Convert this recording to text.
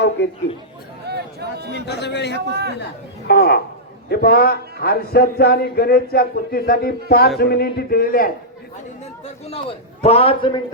केतकी. 5 मिनिटाचा वेळ ह्या कुस्तीला. हा, हे पहा, हर्षदच्या आणि गणेशच्या कुस्तीसाठी 5 मिनिट दिलेले आहेत. आणि नंतर गुणावर. 5 मिनिट.